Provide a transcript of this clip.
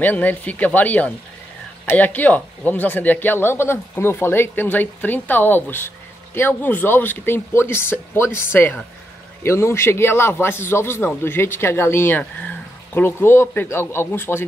Menos, né? Ele fica variando. Aí aqui, ó, vamos acender aqui a lâmpada. Como eu falei, temos aí 30 ovos. Tem alguns ovos que tem pó de serra. Eu não cheguei a lavar esses ovos não. Do jeito que a galinha colocou, alguns pozinhos.